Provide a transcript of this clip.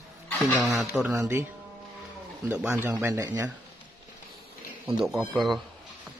Tinggal ngatur nanti untuk panjang pendeknya untuk koprol.